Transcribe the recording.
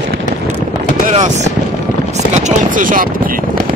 Teraz skaczące żabki.